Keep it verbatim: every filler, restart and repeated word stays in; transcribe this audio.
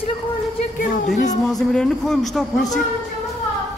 Oynayacak yer Ya deniz malzemelerini koymuşlar polis.